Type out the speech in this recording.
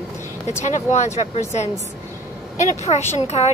The Ten of Wands represents an oppression card.